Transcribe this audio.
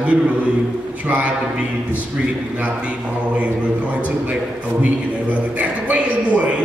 Literally tried to be discreet and not be Marlon Wayans, but it only took like a week, and everybody was like, that's the Wayans boy.